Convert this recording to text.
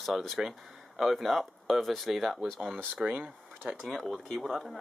Side of the screen. I open it up. Obviously that was on the screen, protecting it, or the keyboard. I don't